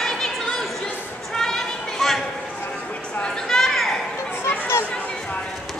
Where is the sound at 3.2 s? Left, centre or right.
Centre.